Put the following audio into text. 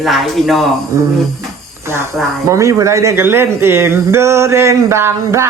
หลายพี่น้อง มีหลากหลาย บ่มีผู้ใดเล่นก็เล่นเอง เด้อเด้งดังดั